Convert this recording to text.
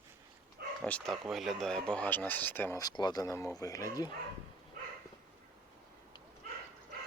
Ось так виглядає багажна система в складеному вигляді.